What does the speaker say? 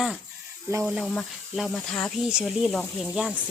เรามาท้าพี่เชอรี่ร้องเพลงย่าน